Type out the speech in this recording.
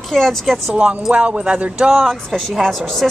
Kids, gets along well with other dogs because she has her sister.